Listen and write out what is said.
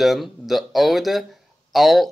De oude Al.